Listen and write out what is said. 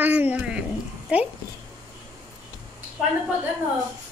Paano pag ano?